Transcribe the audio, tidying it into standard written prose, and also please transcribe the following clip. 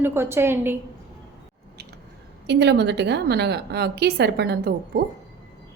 వచ్చేయండి. ఇందులో మొదటగా మనకి సరిపడినంత ఉప్పు.